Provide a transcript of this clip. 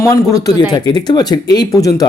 সমান গুরুত্ব দিয়ে থাকে। দেখতে পাচ্ছেন এই পর্যন্ত।